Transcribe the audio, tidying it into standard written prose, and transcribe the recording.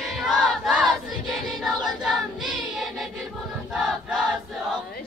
Hatası gelin alacağım diye nedir bunun tafrası?